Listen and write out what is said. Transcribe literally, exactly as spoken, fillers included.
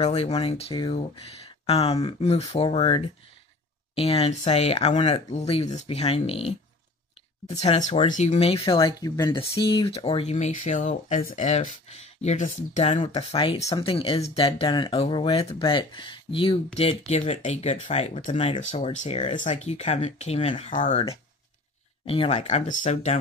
Really wanting to um, move forward and say, I want to leave this behind me. The Ten of Swords, you may feel like you've been deceived, or you may feel as if you're just done with the fight. Something is dead, done, and over with, but you did give it a good fight with the Knight of Swords here. It's like you come came in hard, and you're like, I'm just so done.